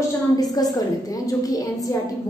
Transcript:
Question हम discuss कर लेते हैं जो कि एनसीईआरटी।